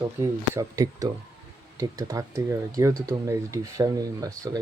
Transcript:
তো কি সব ঠিক তো? ঠিক তো থাকতেই হবে, যেহেতু তোমরা HD family member. So.